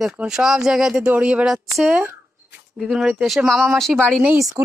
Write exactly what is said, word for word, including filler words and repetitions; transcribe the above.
দেখুন সব জায়গাতে দৌড়িয়ে বেড়াচ্ছে। দিদুন বাড়িতে এসে মামা মাসি বাড়ি নেই, স্কুল।